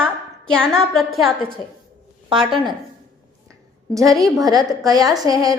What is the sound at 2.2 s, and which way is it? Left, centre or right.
Speech, right.